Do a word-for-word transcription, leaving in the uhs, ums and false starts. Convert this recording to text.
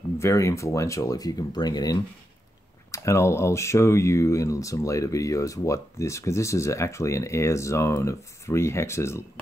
Very influential if you can bring it in. And I'll, I'll show you in some later videos what this, because this is actually an air zone of three hexes.